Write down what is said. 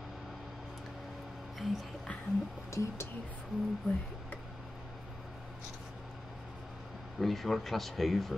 Okay, what do you do for work? I mean, if you want to class Hoover